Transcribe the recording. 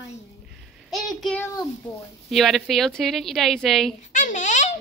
It's a girl and boy. You had a field too, didn't you, Daisy? And me.